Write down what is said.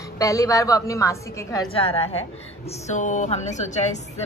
पहली बार वो अपनी मासी के घर जा रहा है, सो हमने सोचा इससे।